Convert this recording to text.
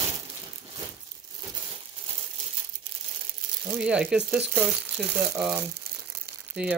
Oh yeah, I guess this goes to the